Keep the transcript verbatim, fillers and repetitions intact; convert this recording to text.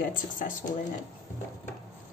Get successful in it.